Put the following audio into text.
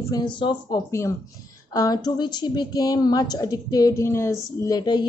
Influence of opium, to which he became much addicted in his later.